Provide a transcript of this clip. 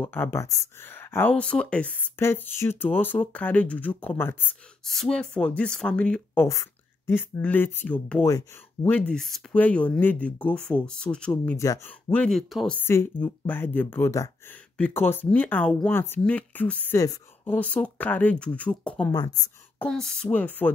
Albert, I also expect you to also carry juju come out, swear for this family of this late your boy, wey dey spoil your name dey go for social media, wey dey talk say you kpai the brother. Because me, I want make you sef also carry juju come out, come swear for.